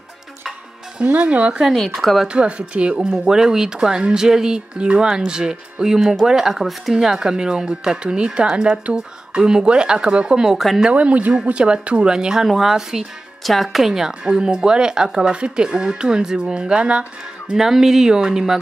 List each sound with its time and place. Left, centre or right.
0.9 s speech: right
2.0 s speech: centre
2.2 s speech: right
10.9 s speech: right
17.6 s speech: centre